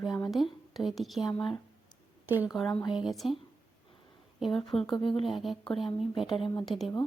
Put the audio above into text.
আমাদের। তো এদিকে আমার তেল গরম হয়ে গেছে। এবার ফুলকপিগুলো এক এক করে আমি ব্যাটারের মধ্যে দেব।